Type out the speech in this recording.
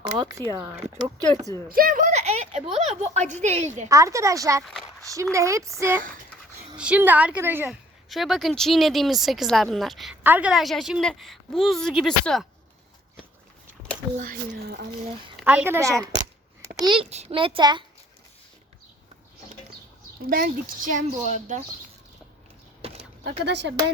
At ya. Çok kötü. Şey bu arada bu acı değildi. Arkadaşlar şimdi hepsi, şimdi arkadaşlar şöyle bakın, çiğnediğimiz sakızlar bunlar. Arkadaşlar şimdi buz gibi su. Allah ya Allah. Arkadaşlar ilk Mete. Ben dikeceğim bu arada. Arkadaşlar ben